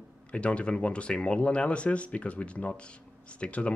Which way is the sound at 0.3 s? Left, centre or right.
Centre.